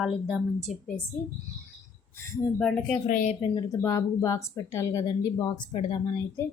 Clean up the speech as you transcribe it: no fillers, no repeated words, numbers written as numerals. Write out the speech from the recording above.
ఇద్దామని చెప్పేసి. బెండకాయ ఫ్రై అయిపోయిన తర్వాత బాబుకు బాక్స్ పెట్టాలి కదండి, బాక్స్ పెడదామని అయితే.